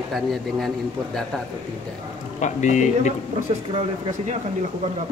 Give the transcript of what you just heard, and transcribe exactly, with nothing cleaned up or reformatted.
Kaitannya dengan input data atau tidak. Pak, di, di proses klarifikasinya akan dilakukan kapan?